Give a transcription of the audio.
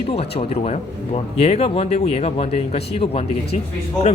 C도 같이 어디로 가요? 무한. 얘가 무한대고 얘가 무한대니까 C도 무한대겠지? 그럼.